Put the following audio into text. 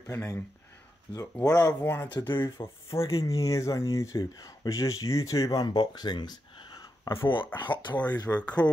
Opening. What I've wanted to do for friggin' years on YouTube was just YouTube unboxings. I thought Hot Toys were cool.